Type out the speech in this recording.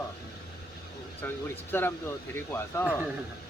저희 우리 집사람도 데리고 와서.